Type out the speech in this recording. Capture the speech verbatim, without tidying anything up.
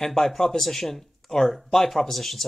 And by Proposition, or by Proposition